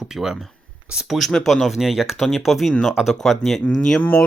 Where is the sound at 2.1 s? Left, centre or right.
Centre.